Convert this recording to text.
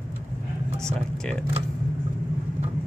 Sakit.